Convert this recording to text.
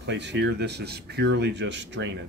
Place here, this is purely just drainage.